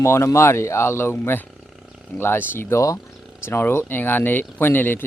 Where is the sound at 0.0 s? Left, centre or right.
Left.